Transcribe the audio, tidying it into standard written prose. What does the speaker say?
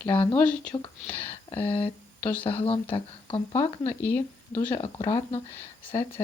Для ножичок. Тож загалом так компактно і дуже акуратно все це.